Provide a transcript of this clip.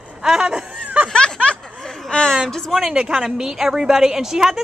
Just wanting to kind of meet everybody. And she had this.